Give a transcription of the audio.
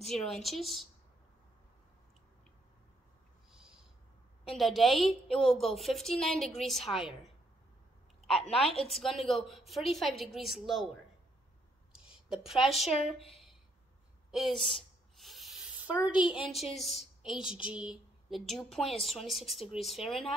0 inches. In the day, it will go 59 degrees higher. At night, it's going to go 35 degrees lower. The pressure is 30 inches Hg. The dew point is 26 degrees Fahrenheit.